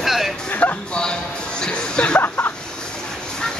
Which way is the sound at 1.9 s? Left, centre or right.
Left.